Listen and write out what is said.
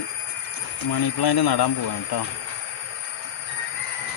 Money plant നടാൻ പോവാണ് കേട്ടോ.